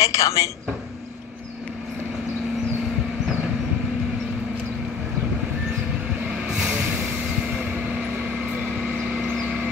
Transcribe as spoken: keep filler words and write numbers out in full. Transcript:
Coming.